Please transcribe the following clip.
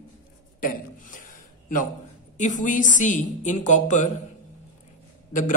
10. Now if we see in copper, the